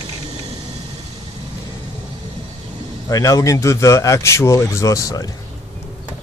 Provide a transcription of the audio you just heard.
Alright, now we're going to do the actual exhaust side.